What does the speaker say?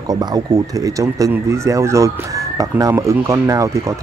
Có báo cụ thể trong từng video rồi. Bác nào mà ứng con nào thì có.